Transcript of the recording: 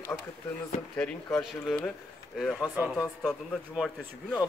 Akıttığınızın terin karşılığını Hasan Tan Stadı'nda cumartesi günü.